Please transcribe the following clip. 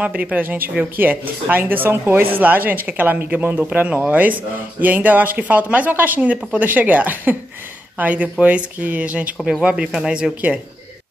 Abrir pra gente ver o que é. Ainda são coisas lá, gente, que aquela amiga mandou pra nós. E ainda eu acho que falta mais uma caixinha ainda pra poder chegar. Aí depois que a gente comer, eu vou abrir pra nós ver o que é.